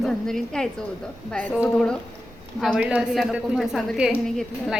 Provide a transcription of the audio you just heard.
झणझणीत खायचं होतं बाहेरचं थोडं. आवडलं असेल तर पूजा नको म्हटलं तरी सांगते. तिने घेतलं.